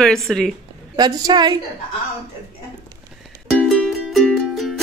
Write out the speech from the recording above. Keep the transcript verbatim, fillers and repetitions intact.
Anniversary. Rajesh, high.